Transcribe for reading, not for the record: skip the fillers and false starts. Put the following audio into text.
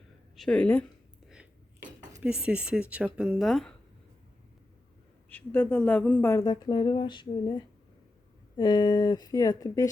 Şöyle 1 cc çapında. Şurada da Lav'ın bardakları var. Şöyle fiyatı 5.